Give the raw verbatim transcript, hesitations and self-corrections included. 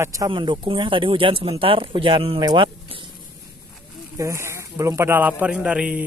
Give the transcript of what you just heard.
Cuaca mendukung ya, tadi hujan sebentar, hujan lewat. Oke, belum pada lapar ini dari.